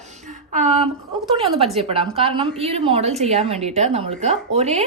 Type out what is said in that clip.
തുണി ഒന്ന് പരിചയപ്പെടാം. കാരണം ഈ ഒരു മോഡൽ ചെയ്യാൻ വേണ്ടിയിട്ട് നമ്മൾക്ക് ഒരേ